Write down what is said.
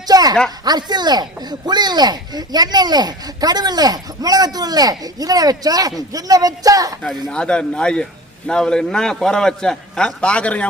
அரிசி இல்ல, புளி இல்ல, எண்ணெய் இல்ல, கடுவு இல்ல, மிளகாத்தூள் இல்ல, என்ன வச்ச? என்ன வச்ச? அப்படி ஆதார் நாய், நான் அவளுக்கு என்ன குறை வச்சேன்? பாக்குறேன்.